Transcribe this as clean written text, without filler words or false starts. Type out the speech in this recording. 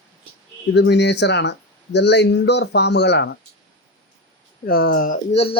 ഇത് മിനിയേച്ചറാണ്. ഇതെല്ലാം ഇൻഡോർ ഫാമുകളാണ്. ഇതെല്ലാം.